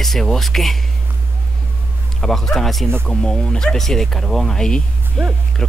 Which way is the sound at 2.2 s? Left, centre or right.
Centre.